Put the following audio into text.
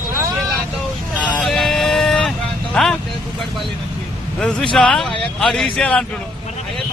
అరే. ఆ? నువ్వు చూసావా? ఆడు ఈసేయాలి అంటుడు.